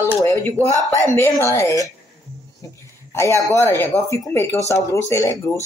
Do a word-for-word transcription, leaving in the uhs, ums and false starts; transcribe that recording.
Falou, é. Eu digo, rapaz, é mesmo, ela é. Aí agora, agora eu fico com medo, porque o sal grosso, ele é grosso.